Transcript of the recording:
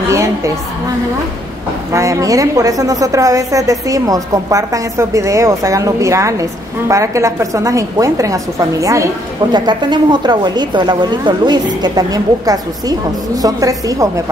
Descendientes. Ajá. Vaya, miren, por eso nosotros a veces decimos, compartan estos videos, háganlos virales, para que las personas encuentren a sus familiares. Sí. Porque acá tenemos otro abuelito, el abuelito Luis, que también busca a sus hijos. Son tres hijos, me parece.